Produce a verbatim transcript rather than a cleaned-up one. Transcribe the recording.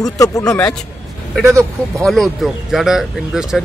গুরুত্বপূর্ণ ম্যাচ। এটা তো খুব ভালো উদ্যোগ, যারা ইনভেস্টার।